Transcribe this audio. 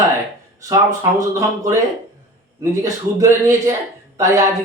সব সংশোধন করে নিজেকে শুধরে নিয়েছে। তাই আজ।